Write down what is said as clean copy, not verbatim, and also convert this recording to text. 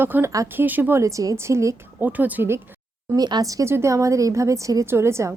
তখন আখি এসে বলে যে ঝিলিক ওঠো ঝিলিক, তুমি আজকে যদি আমাদের এইভাবে ছেড়ে চলে যাও।